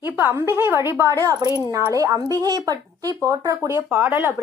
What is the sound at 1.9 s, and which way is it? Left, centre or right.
A woman's voice, right.